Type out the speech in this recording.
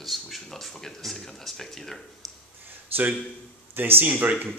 We should not forget the second aspect either. So they seem very